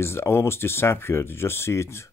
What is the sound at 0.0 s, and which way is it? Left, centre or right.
Speech, left.